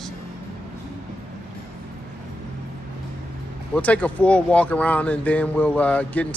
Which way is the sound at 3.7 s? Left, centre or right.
Centre.